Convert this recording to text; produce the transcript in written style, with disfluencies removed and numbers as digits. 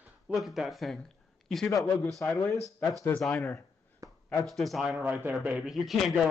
Look at that thing. You see that logo sideways? That's designer. That's designer right there, baby. You can't go